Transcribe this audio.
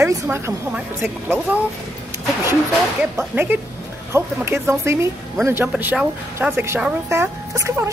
Every time I come home, I have to take my clothes off, take my shoes off, get butt naked, hope that my kids don't see me, run and jump in the shower, try to take a shower real fast, just get on the